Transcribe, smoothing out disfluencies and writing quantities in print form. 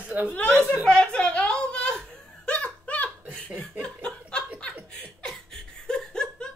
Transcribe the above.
Lucifer took over.